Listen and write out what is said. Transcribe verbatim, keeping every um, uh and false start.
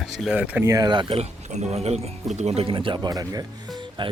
சில தனியார் ஆக்கள் கொண்டு வாங்க கொடுத்து கொண்டிருக்கிற சாப்பாடு அங்கே.